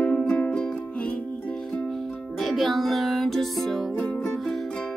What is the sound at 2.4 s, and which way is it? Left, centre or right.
Music, centre.